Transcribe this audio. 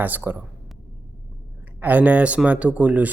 কাজ করো। আয়না ইয়াসমাতু কুল্লু।